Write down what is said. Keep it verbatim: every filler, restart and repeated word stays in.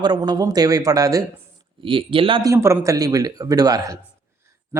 உணவும் தேவைப்படாது. எல்லாத்தையும் புறம் தள்ளி விடு விடுவார்கள்.